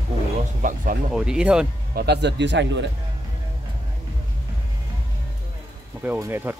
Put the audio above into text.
Củ nó vặn xoắn. Ổi thì ít hơn. Và cắt giật như xanh luôn đấy. Một cái ổi nghệ thuật.